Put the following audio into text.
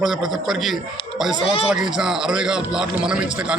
ప్రతి ఒక్కరికి 10 సంవత్సరాలకి ఇచ్చిన 60 ప్లాట్లు మనం ఇచ్చిన.